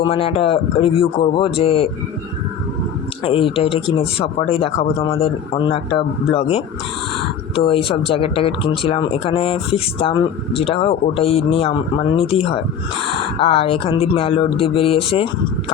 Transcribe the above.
মানে একটা রিভিউ করব যে এইটা এটা কিনেছি, সব কটাই দেখাবো তোমাদের অন্য একটা ব্লগে। তো এইসব জ্যাকেট ট্যাকেট কিনছিলাম, এখানে ফিক্স দাম যেটা হয় ওটাই নিয়ে মানে নিতেই হয়। আর এখান দিয়ে ম্যাল রোড দিয়ে বেরিয়ে এসে।